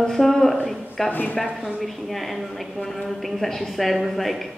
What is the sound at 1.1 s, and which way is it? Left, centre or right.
Speech, left.